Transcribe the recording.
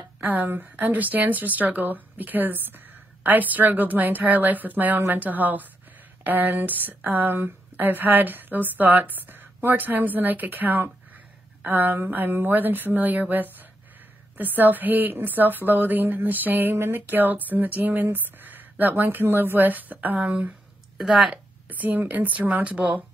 Understands your struggle, because I've struggled my entire life with my own mental health, and I've had those thoughts more times than I could count. I'm more than familiar with the self-hate and self-loathing and the shame and the guilt and the demons that one can live with that seem insurmountable.